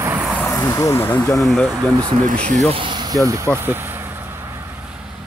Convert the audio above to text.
Sıkıntı olmadan canında kendisinde bir şey yok. Geldik baktık.